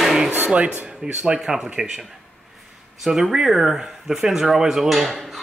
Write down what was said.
The slight complication. So the rear, the fins are always a little